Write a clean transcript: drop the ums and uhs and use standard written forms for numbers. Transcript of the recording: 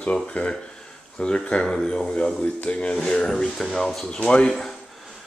It's okay, because they're kind of the only ugly thing in here. Everything else is white.